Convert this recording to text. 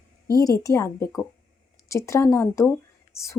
ಈ ರೀತಿ ಆಗಬೇಕು. ಚಿತ್ರಾನ್ನ ಅಂತೂ.